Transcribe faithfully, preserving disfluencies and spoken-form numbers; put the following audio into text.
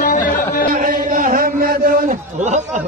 همدونه.